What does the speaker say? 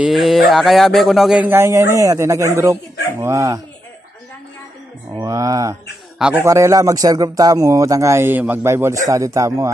Akayabe ku no keng kaya ngeni, atin na keng group. Wa. Wa. Aku karela, mag-cell group tamu, tangay mag-Bible study tamu.